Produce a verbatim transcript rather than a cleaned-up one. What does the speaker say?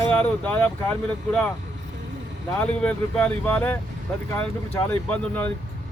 గారు దాదాపు కార్మికులకు కూడా నాలుగు వేల రూపాయలు ఇవ్వాలి. ప్రతి కార్మికులు చాలా ఇబ్బంది ఉన్నది.